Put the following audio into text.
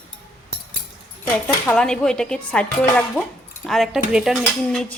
তো একটা থালা নেব, এটাকে সাইড করে রাখবো। আর একটা গ্রেটার মেশিন নিয়েছি।